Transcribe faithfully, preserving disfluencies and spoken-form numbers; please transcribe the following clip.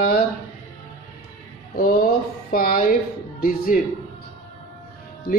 Of five digit.